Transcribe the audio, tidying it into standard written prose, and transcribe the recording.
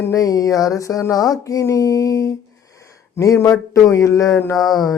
என்னை அரசனாக்கினீ. நீர் மட்டும் இல்லைன்னா.